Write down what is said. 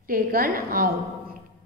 Taken out.